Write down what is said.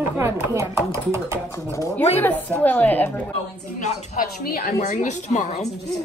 Can. You're gonna spill it everywhere. Do not touch me. I'm wearing this tomorrow.